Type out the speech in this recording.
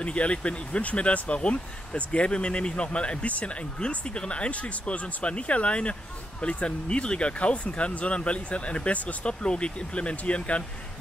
Wenn ich ehrlich bin, ich wünsche mir das. Warum? Das gäbe mir nämlich nochmal ein bisschen einen günstigeren Einstiegskurs und zwar nicht alleine, weil ich dann niedriger kaufen kann, sondern weil ich dann eine bessere Stop-Logik implementieren kann.